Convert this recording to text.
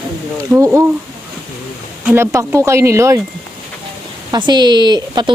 Oo. Love pa po kayo ni Lord. Kasi patuloy.